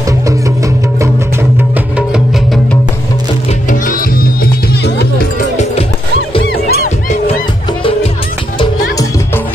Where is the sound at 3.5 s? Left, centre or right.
Left.